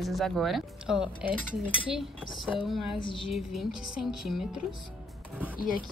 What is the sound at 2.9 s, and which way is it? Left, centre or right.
Music, centre.